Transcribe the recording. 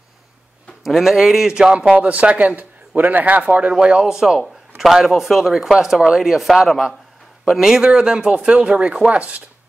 And in the 80s, John Paul II would in a half-hearted way also try to fulfill the request of Our Lady of Fatima, but neither of them fulfilled her request.